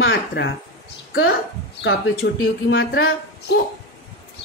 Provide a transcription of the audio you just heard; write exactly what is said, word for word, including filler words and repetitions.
मात्रा। क, क पे छोटी उ की मात्रा को।